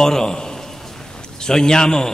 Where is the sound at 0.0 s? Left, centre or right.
Centre.